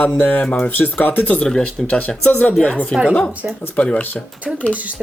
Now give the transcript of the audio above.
Mamy wszystko. A ty co zrobiłaś w tym czasie? Co zrobiłaś, Ja Mufinka? No, spaliłam się. Spaliłaś się. Czemu ty niszczysz?